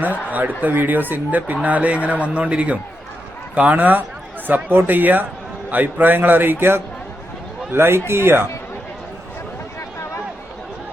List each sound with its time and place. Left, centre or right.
0.0 s a man's voice: right